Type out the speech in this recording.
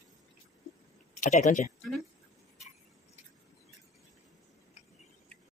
Acha, ito.